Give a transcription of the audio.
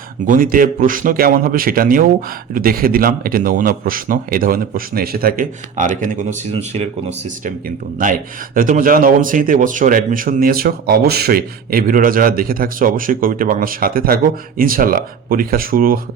গণিতের প্রশ্ন কেমন হবে সেটা নিয়েও একটু দেখে দিলাম। এটা নমুনা প্রশ্ন, এই ধরনের প্রশ্ন এসে থাকে। আর এখানে কোনো সৃজনশীলের কোনো সিস্টেম কিন্তু নাই। তাই তোমরা যারা নবম শ্রেণীতে এবছর অ্যাডমিশন নিয়েছো, অবশ্যই এই ভিডিওটা যারা দেখে থাকছো অবশ্যই কবিতা বাংলার সাথে থাকো। ইনশাল্লাহ পরীক্ষা শুরু।